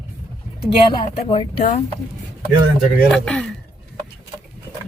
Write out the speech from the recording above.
गेला आता वाटतं. गेला त्यांच्याकडे गेला तो.